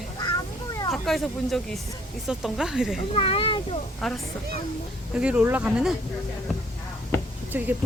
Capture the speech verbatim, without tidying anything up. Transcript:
안 보여. 가까이서 본 적이 있, 있었던가? 이래. 엄마, 안아줘. 알았어. 여기로 올라가면은 저기 이게.